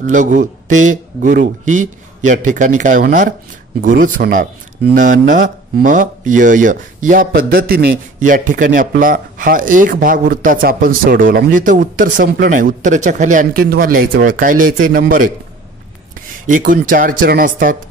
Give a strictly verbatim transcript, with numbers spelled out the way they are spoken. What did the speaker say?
लघु ते गुरु ही या ठिकाणी काय होणार? गुरुच होणार. न न म य य या पद्धतीने या ठिकाणी आपला हा एक भाग वृत्ताचा आपण सोडवला. म्हणजे इथं उत्तर संपलं नाही, उत्तराच्या खाली आणखीन तुम्हाला लिहायचं बघा. काय लिहायचंय? नंबर एक, एकूण चार चरण असतात.